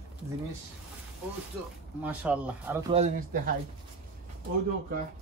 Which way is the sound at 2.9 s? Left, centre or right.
Right.